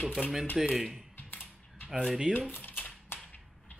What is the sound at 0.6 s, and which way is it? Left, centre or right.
Speech, centre.